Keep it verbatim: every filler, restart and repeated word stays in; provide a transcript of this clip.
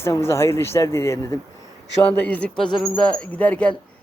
Esnafımıza hayırlı işler dileyelim dedim. Şu anda İznik Pazarı'nda giderken.